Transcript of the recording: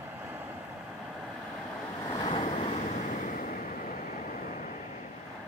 (no speech)